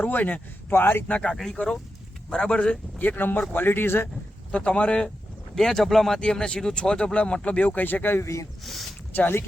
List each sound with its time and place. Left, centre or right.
0.0 s speech: left
1.4 s speech: centre
3.2 s speech: left
4.5 s speech: left
5.5 s speech: centre
6.1 s speech: centre; by 8.2 s left
8.2 s speech: left
8.6 s speech: centre
9.1 s speech: left